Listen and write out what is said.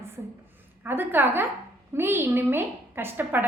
அதுக்காக நீ இனிமே கஷ்டப்பட.